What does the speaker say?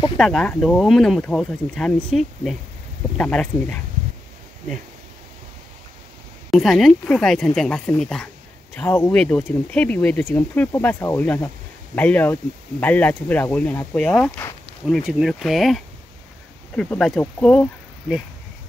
뽑다가 너무너무 더워서 지금 잠시, 네, 뽑다 말았습니다. 네. 농사는 풀과의 전쟁 맞습니다. 저 위에도 지금 퇴비 위에도 지금 풀 뽑아서 올려서 말라 죽으라고 올려놨고요. 오늘 지금 이렇게 풀 뽑아줬고, 네.